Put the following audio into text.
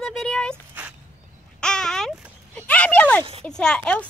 The videos. And ambulance! It's our